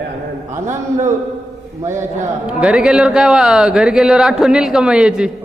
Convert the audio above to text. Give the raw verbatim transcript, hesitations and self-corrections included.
आनंद मयाच्या. घरी गेल्यावर काय वा- घरी गेल्यावर आठवण येईल का मैयाची?